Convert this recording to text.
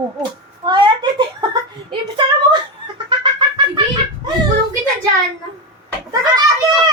Oh. Ay, ate, ate. Ibisa na mo. Sige, kulong kita dyan. Sagot, ate!